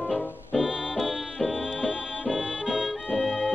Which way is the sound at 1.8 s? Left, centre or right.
Centre.